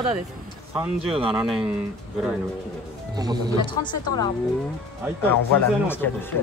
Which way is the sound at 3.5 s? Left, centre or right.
Centre.